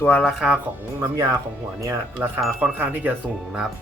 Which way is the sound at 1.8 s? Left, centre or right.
Right.